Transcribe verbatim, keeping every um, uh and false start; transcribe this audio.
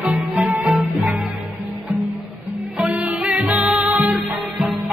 كل نار.